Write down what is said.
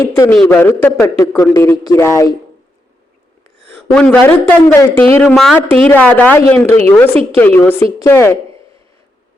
நீ வருத்தப்பட்டு கொண்டிருக்கிறாய். உன் வருத்தங்கள் தீருமா தீராதா என்று யோசிக்க யோசிக்க.